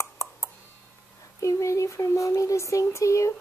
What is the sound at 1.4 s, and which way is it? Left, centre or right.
A child's voice, left.